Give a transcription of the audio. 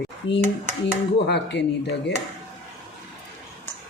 ಹಿಂಗು ಹಾಕೇನಿ ಇದಾಗೆ.